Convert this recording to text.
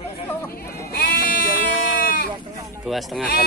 2,5.